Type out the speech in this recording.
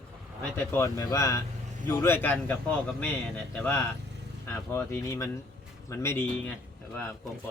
ไม่ แต่ก่อนแบบว่าอยู่ด้วยกันกับพ่อกับแม่เนี่ย แต่ว่าพอทีนี้มันไม่ดีไง แบบว่าความ